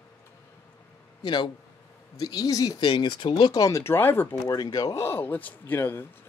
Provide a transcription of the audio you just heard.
You know, the easy thing is to look on the driver board and go, oh, let's, you know,